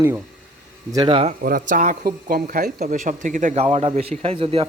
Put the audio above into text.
যেটা ওরা চা খুব কম খায়, তবে সব থেকে গাওয়াটা বেশি খায়। যদি।